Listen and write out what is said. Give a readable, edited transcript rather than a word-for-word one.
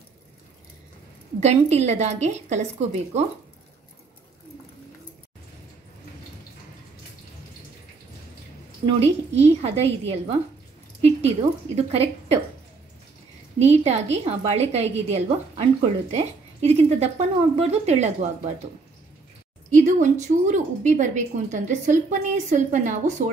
ಗಂಟಿಲ್ಲದಾಗೆ ಕಲಸ್ಕೋಬೇಕು. ನೋಡಿ, ಈ ಹದ ಇದೆಯಲ್ವಾ ಹಿಟ್ಟಿದು, ಇದು ಕರೆಕ್ಟ್ ನೀಟಾಗಿ ಆ ಬಾಳೆಕಾಯಿಗೆ ಇದೆಯಲ್ವಾ ಅಂಟ್ಕೊಳ್ಳುತ್ತೆ. ಇದಕ್ಕಿಂತ ದಪ್ಪನೂ ಆಗಬಾರ್ದು, ತೆಳ್ಳಗೂ ಆಗಬಾರ್ದು. ಇದು ಒಂಚೂರು ಉಬ್ಬಿ ಬರಬೇಕು ಅಂತಂದರೆ ಸ್ವಲ್ಪನೇ ಸ್ವಲ್ಪ ನಾವು ಸೋಡಾ.